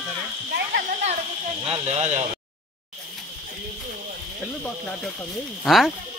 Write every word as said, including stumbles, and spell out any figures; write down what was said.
ఆ?